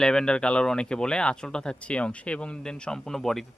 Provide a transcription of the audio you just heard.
Lavender colour অনেকে বলে। আঁচলটা থাকছে এই অংশে এবং দেন সম্পূর্ণ বডিতে।